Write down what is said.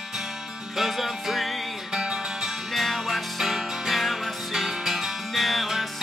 'Cause I'm free. Now I see, now I see, now I see.